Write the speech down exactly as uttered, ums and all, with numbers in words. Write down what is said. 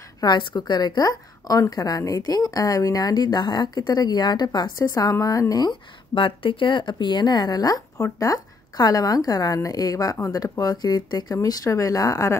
Rice cooker එක on කරන්නේ. ඉතින් විනාඩි දහයක් විතර ගියාට පස්සේ සාමාන්‍යයෙන් බත් එක පියන ඇරලා පොඩ්ඩක් කලවම් කරන්න. ඒවා හොඳට පොල් කිරිත් එක්ක මිශ්‍ර වෙලා අර.